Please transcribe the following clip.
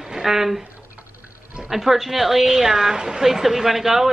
And unfortunately, the place that we want to go